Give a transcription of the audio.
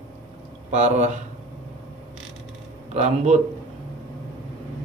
Parah. Rambut.